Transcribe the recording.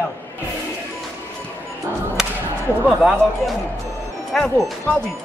ကိုဟိုကဘာကောင်လဲမသိဘူး။အဲ့ကိုပေါက်ပြီ။